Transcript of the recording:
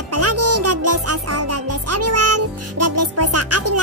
Palagi, God bless us all, God bless everyone. God bless po sa ating